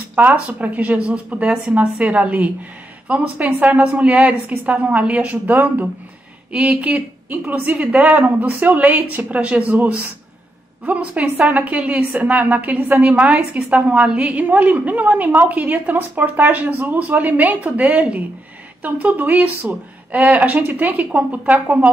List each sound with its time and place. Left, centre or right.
0.1 s a woman's voice: right